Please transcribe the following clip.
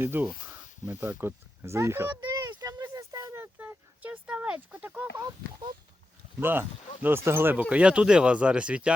Йду. Ми так от заїхали. Дивись, там можна ставити через ставечку, тако хоп, хоп. Да, досить глибоко. Я туди вас зараз відтягну.